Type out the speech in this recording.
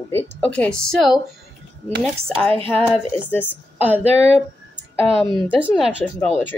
Bit. Okay, so next I have is this other, this is actually from Dollar Tree.